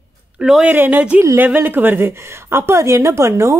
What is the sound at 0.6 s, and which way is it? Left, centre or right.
A woman's voice, right.